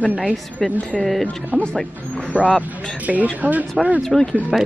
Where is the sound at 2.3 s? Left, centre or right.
Right.